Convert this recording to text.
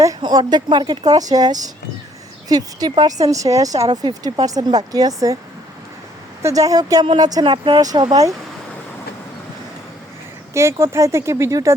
অর্ধেক মার্কেট করা শেষ, 50% শেষ, আরও 50% বাকি আছে। তো যাই হোক, কেমন আছেন আপনারা সবাই? কে কোথায় থেকে ভিডিওটা